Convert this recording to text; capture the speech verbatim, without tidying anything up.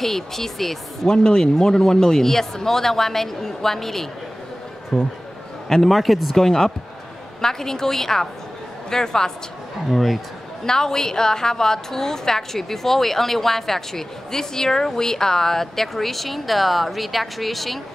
K pieces. One million, more than one million. Yes, more than one, mi- one million. Cool. And the market is going up? Marketing going up very fast. All right. Now we uh, have a two factory. Before we only one factory. This year we uh, decoration the redecoration.